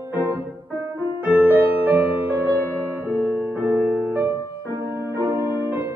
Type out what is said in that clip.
(no speech)